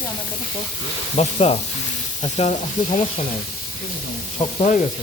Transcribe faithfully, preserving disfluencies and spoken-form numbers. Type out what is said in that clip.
বাচ্চা আজকে আসলে সমস্যা নাই, শক্ত হয়ে গেছে।